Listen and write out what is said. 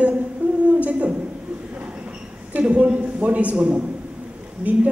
Macam tu. Ke the whole body seronok? Minda.